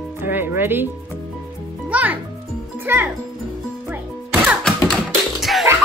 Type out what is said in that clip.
All right, ready? 1, 2, 3, go!